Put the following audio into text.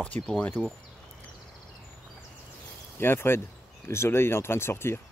Parti pour un tour. Tiens Fred, le soleil est en train de sortir.